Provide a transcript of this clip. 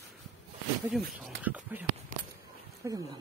Пойдем, солнышко, пойдем. Пойдем.